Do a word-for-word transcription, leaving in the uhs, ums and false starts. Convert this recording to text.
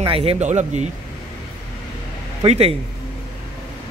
Này thì em đổi làm gì? Phí tiền.